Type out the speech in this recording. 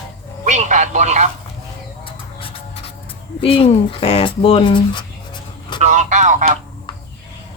วิ่ง8บนครับ วิ่ง8บน รอง9ครับ